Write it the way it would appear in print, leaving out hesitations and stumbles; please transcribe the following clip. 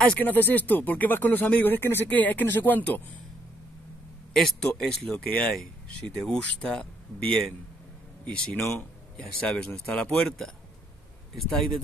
Ah, es que no haces esto, ¿por qué vas con los amigos? Es que no sé qué, es que no sé cuánto. Esto es lo que hay. Si te gusta, bien. Y si no, ya sabes dónde está la puerta. Está ahí detrás.